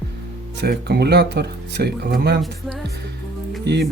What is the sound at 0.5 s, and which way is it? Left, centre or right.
Speech, right.